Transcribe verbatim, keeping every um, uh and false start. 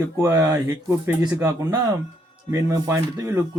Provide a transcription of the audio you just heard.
ఎక్కువ ఎక్కువ పేజెస్ కాకుండా main main point వీళ్ళు.